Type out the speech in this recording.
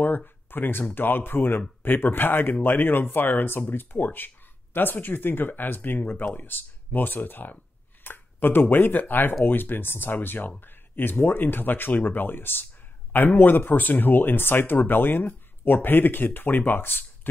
Putting some dog poo in a paper bag and lighting it on fire on somebody's porch. That's what you think of as being rebellious most of the time. But the way that I've always been since I was young is more intellectually rebellious. I'm more the person who will incite the rebellion or pay the kid $20 to